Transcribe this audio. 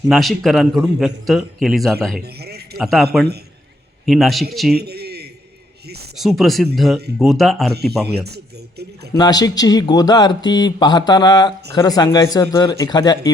नाशिककरांकडून व्यक्त केली जात आहे. आता आपण ही नाशिकची सुप्रसिद्ध गोदा आरती पाहूयात. नाशिकची ही गोदा आरती पाहताना खरं सांगायचं तर एखाद्या